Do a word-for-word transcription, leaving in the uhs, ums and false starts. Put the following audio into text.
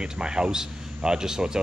it to my house, uh, just so it's out.